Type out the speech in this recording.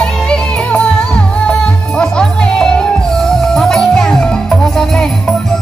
Bos online, Mama Ika, bos online.